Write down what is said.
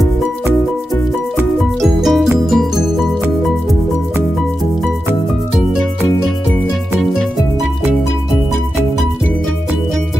(no speech)